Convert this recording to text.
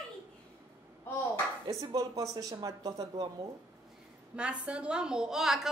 Ó. Esse bolo pode ser chamado de torta do amor? Maçã do amor. Ó, a